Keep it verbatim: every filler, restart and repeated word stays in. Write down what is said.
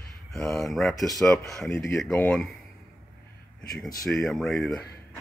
Uh, and wrap this up. I need to get going. As you can see, I'm ready to.